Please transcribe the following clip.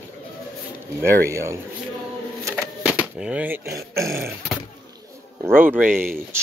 Very young. All right. Road Rage.